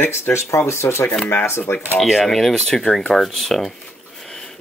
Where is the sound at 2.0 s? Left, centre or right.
Centre.